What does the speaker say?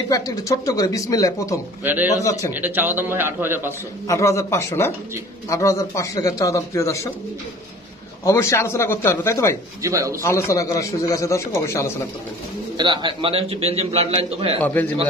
এই প্যাডটা একটু ছোট্ট করে বিসমিল্লাহ প্রথম কত যাচ্ছেন? এটা চাওয়া দাম ভাই 18,500। 18,500 না? জি। 18,500 টাকা চাওয়া দাম প্রিয় দর্শক, অবশ্যই আলোচনা করতে পারবে, তাই তো ভাই? জি ভাই, অবশ্যই। আলোচনা করার সুযোগ আছে দর্শক, অবশ্যই আলোচনা করবেন। এটা মানে হচ্ছে Belgium blood line তো ভাই। বেলজিয়াম।